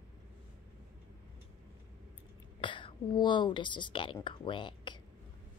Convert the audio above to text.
Whoa, this is getting quick.